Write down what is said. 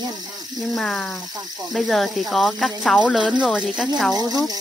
Nhưng mà bây giờ thì có các cháu lớn rồi thì các cháu giúp.